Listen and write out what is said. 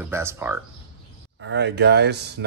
The best part. All right, guys.